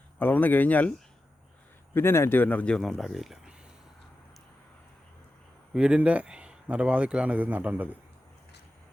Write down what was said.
വളർന്നു കഴിഞ്ഞാൽ പിന്നെ നെഗറ്റീവ് എനർജി ഒന്നും ഉണ്ടാകുകയില്ല. വീടിന്റെ നടവാതിക്കലാണ് ഇത് നടേണ്ടത്.